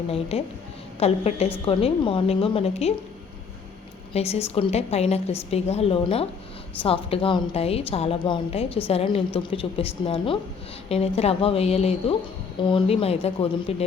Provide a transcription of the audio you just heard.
నైటే కలిపెట్టేసుకొని మార్నింగ్ మనకి వేసేసుకుంటే పైన క్రిస్పీగా లోన సాఫ్ట్గా ఉంటాయి, చాలా బాగుంటాయి. చూసారా, నేను తుంపి చూపిస్తున్నాను. నేనైతే రవ్వ వేయలేదు, ఓన్లీ మైదా గోధుమ పిండి.